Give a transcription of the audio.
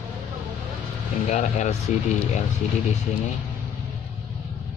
Tinggal LCD di sini.